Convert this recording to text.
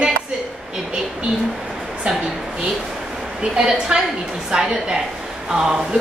Annexed it in 1878. At that time, they decided that.